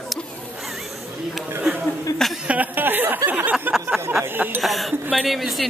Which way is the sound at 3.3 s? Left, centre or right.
Right.